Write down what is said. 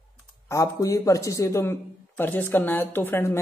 आपको ये परचेस करना है तो फ्रेंड्स मैं।